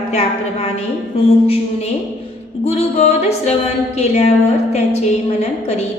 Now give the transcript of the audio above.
त्याप्रमाणे मुमुक्षूने गुरुबोध श्रवण केल्यावर त्याचे मनन करीत.